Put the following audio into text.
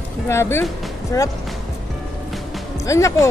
Grabe. Sarap. Ay, nako.